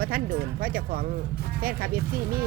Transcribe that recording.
บ่ทันโดนเพราะเจ้าของแฟนคลับ FC มี